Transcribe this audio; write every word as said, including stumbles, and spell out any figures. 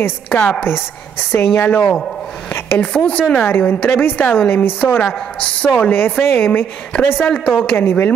Escapes, señaló. El funcionario entrevistado en la emisora Sol F M resaltó que a nivel